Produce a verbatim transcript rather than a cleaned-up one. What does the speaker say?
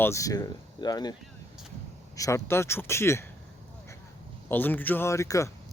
Bazı şeyleri. Yani şartlar çok iyi. Alım gücü harika.